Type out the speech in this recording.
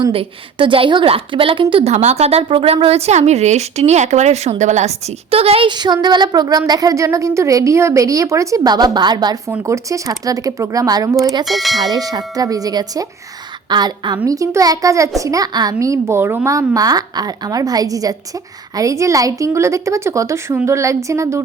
সন্ধে। তো যাই হোক, রাত্রিবেলা কিন্তু ধামাকাদার প্রোগ্রাম রয়েছে, আমি রেস্ট নিয়ে একেবারে সন্ধেবেলা আসছি। তো গাইস, সন্ধেবেলা প্রোগ্রাম দেখার জন্য কিন্তু রেডি হয়ে বেরিয়ে পড়েছি। বাবা বারবার ফোন করছে, 7টা থেকে প্রোগ্রাম আরম্ভ হয়ে গেছে, 7:30 বেজে গেছে। আর আমি কিন্তু একা যাচ্ছি না, আমি, বড় মা, মা আর আমার ভাইজি যাচ্ছে। আর এই যে লাইটিংগুলো দেখতে পাচ্ছ, কত সুন্দর লাগছে না দূর।